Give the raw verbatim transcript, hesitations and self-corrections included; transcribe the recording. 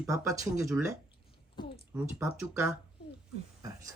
밥밥 챙겨줄래? 뭉치 밥 줄까? 응. 알았어.